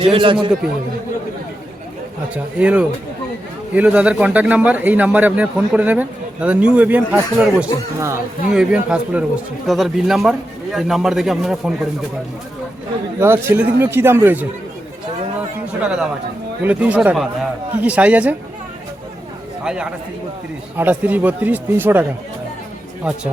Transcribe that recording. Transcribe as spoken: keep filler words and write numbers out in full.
জেন্টসের মধ্যে পেয়ে যাবেন। আচ্ছা, এলো এলো দাদার কন্ট্যাক্ট নাম্বার, এই নাম্বারে আপনি ফোন করে নেবেন। দাদা new AVN first ফ্লোরে বসছেন। New AVN first ফ্লোরে বসছেন। দাদার বিল নাম্বার, এই নাম্বার দেখে আপনারা ফোন করে নিতে পারবেন। দাদা, ছেলেদেরগুলো কী দাম রয়েছে? তিনশো টাকা দাম আছে। এগুলো তিনশো টাকা। কী কী সাইজ আছে? সাইজ আঠাশ তিরিশ বত্রিশ। আঠাশ তিরিশ বত্রিশ, তিনশো টাকা। আচ্ছা।